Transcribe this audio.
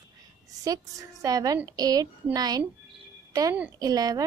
6 7 8 9 10 11।